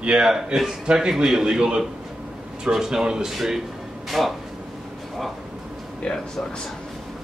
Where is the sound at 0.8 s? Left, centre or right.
Centre.